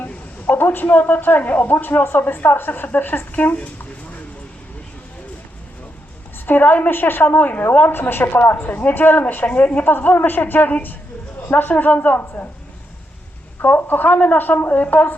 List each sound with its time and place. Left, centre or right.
0.4 s a man's voice: left
6.4 s a woman's voice: left
8.5 s a man's voice: left
13.6 s a man's voice: left